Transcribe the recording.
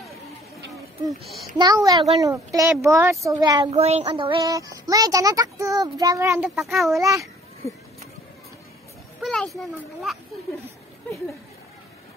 Now we are going to play ball, so we are going on the way. Moi jana tak tu driver khan tu paka hola. Pula isna nangala.